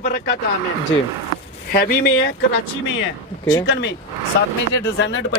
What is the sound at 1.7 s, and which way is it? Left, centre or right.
Speech, left.